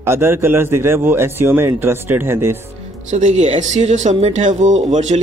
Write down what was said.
Other colours दिख रहे हैं वो एससीओ में इंटरेस्टेड हैं देश? सो देखिए, एससीओ जो समिट है वो वर्चुअली।